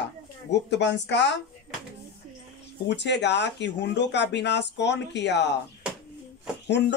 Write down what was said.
गुप्त वंश का पूछेगा कि हुंडों का विनाश कौन किया? हुंडों।